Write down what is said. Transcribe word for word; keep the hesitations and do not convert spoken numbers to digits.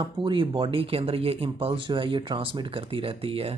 पूरी बॉडी के अंदर ये इम्पल्स जो है ये ट्रांसमिट करती रहती है।